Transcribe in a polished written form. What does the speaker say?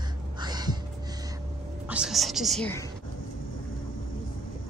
Okay. I'm just gonna sit just here.